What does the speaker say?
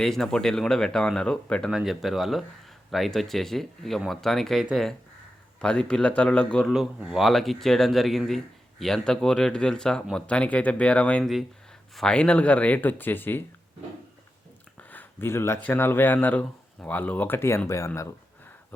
వేసిన పొట్టేళ్ళు కూడా పెట్టమన్నారు, పెట్టనని చెప్పారు వాళ్ళు. రైతు వచ్చేసి ఇక మొత్తానికైతే 10 పిల్ల తల్లుల గొర్రెలు వాళ్ళకి ఇచ్చేయడం జరిగింది. ఎంతకో రేటు తెలుసా? మొత్తానికైతే బేరమైంది. ఫైనల్గా రేట్ వచ్చేసి వీళ్ళు 1,40,000 అన్నారు, వాళ్ళు 1.80 అన్నారు.